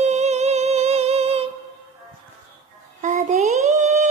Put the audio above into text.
അതേ.